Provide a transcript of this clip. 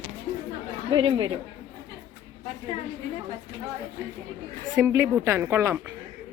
വരും വരും. സിംപ്ലി ഭൂട്ടാൻ കൊള്ളാം.